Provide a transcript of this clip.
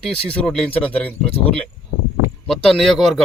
CC రోడ్లు వేయించడం జరిగింది ప్రతి ఊర్లే మొత్తం నియోజకవర్గం.